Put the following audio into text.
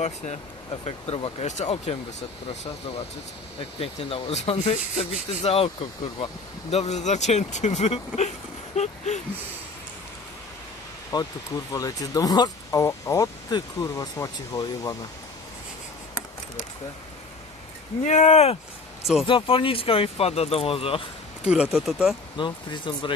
Właśnie efekt robaka. Jeszcze okiem wyszedł, proszę zobaczyć. Jak pięknie nałożony. Przebity za oko, kurwa. Dobrze zacięty był. O tu kurwa lecisz do morza. O ty kurwa szmacicho jebane. Chwileczkę. Nie! Co? Zapalniczka mi wpada do morza. Która ta? No, Prison Break.